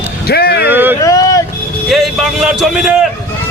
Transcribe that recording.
এই বাংলার জমিনে।